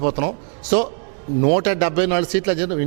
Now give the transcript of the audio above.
పోతున్నాం. సో 174 సీట్ల.